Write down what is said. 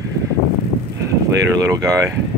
Later, little guy.